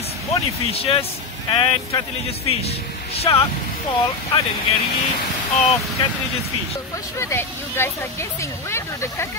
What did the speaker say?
Bony fishes and cartilaginous fish. Shark fall under the category of cartilaginous fish. So for sure that you guys are guessing where do the